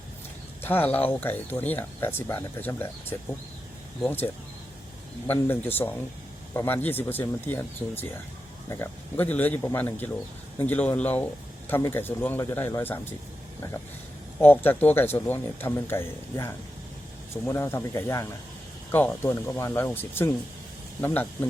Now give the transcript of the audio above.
ถ้าเราเอาไก่ตัวนี้80 บาทเนี่ยไปชำแหละเสร็จปุ๊บ ล้วงเสร็จ มัน 1.2 ประมาณ 20%มันที่สูญเสียนะครับมันก็จะเหลืออยู่ประมาณ1กิโล1กิโลเราทำเป็นไก่สดล้วงเราจะได้ 130นะครับ ออกจากตัวไก่สดล้วงเนี่ยทำเป็นไก่ย่าง สมมติว่าเราทำเป็นไก่ย่างนะก็ตัวหนึ่งก็ประมาณ160ซึ่ง น้ำหนัก